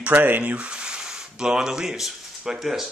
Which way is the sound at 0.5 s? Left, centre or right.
Right.